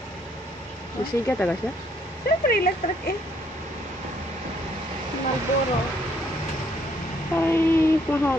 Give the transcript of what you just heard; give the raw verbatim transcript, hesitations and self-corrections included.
Masiga talaga siya. Siyempre, electric eh. Marlboro. Ay, mahal.